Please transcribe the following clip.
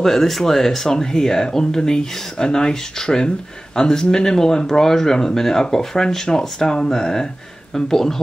Bit of this lace on here underneath a nice trim, and there's minimal embroidery on at the minute. I've got French knots down there and buttonhole.